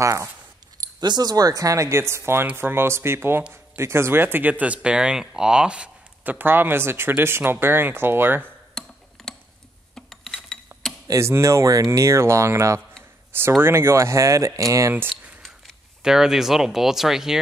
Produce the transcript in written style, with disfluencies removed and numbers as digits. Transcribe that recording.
Pile. This is where it kind of gets fun for most people because we have to get this bearing off. The problem is a traditional bearing puller is nowhere near long enough. So we're gonna go ahead and there are these little bolts right here.